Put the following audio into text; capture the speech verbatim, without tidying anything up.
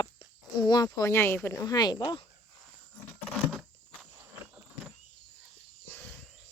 งัวพอใหญ่เพิ่นเอาให้บ่